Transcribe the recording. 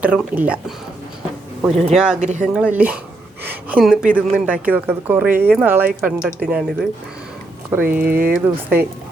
ഇല്ല. ഓരോരോ ആഗ്രഹങ്ങളല്ലേ. ഇന്നിപ്പോൾ ഇതൊന്ന് ഉണ്ടാക്കി നോക്കാം. അത് കുറേ നാളായി കണ്ടിട്ട് ഞാനിത് കുറേ ദിവസമായി.